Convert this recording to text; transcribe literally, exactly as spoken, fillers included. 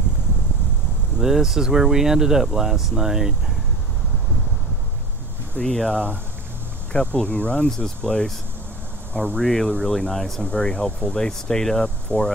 This is where we ended up last night. The uh, couple who runs this place are really, really nice and very helpful. They stayed up for